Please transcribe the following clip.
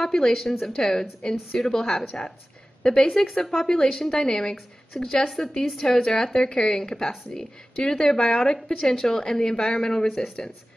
Populations of toads in suitable habitats. The basics of population dynamics suggest that these toads are at their carrying capacity due to their biotic potential and the environmental resistance.